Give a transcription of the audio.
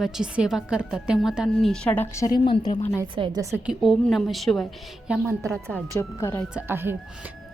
सेवा करतात तेव्हा त्यांनी षडाक्षरी मंत्र म्हणायचा आहे, जसं की ओम नमः शिवाय या मंत्राचा जप करायचा आहे.